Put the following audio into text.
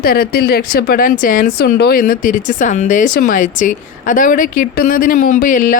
തരത്തിൽ രക്ഷപ്പെടാൻ ചാൻസ് ഉണ്ടോ എന്ന് തിരിച്ച് സന്ദേശം അയച്ച് അതവിടെ കിട്ടുന്നതിന് മുമ്പ് എല്ലാ